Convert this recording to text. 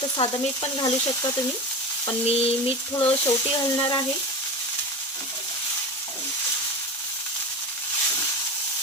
तर साधं मीठ पण घालू शकता तुम्ही, पण मी मीठ थोडं शेवटी घालणार आहे.